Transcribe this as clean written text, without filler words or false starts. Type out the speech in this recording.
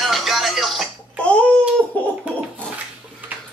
Got a F. Oh!